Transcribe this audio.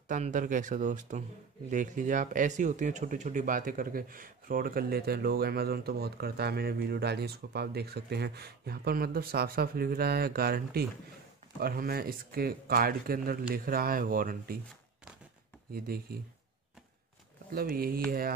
अंदर कैसे दोस्तों, देख लीजिए आप। ऐसी होती हैं छोटी छोटी बातें करके फ्रॉड कर लेते हैं लोग। अमेज़न तो बहुत करता है, मैंने वीडियो डाली इसको आप देख सकते हैं। यहाँ पर मतलब साफ साफ लिख रहा है गारंटी और हमें इसके कार्ड के अंदर लिख रहा है वारंटी। ये देखिए, मतलब यही है।